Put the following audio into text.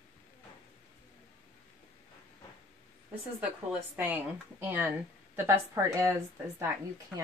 This is the coolest thing, and the best part is that you can